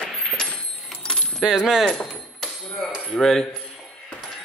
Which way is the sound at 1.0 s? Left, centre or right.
Centre.